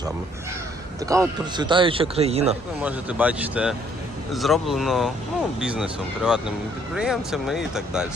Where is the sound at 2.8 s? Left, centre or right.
Centre.